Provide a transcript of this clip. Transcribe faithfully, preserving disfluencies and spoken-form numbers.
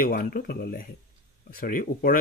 ওৱানটো তললৈ আহিল, চৰি, ওপৰৰ।